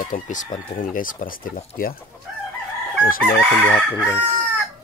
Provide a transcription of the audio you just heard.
Itong fish pan pohon guys para sa tilapia. So, sila itong buhaton guys.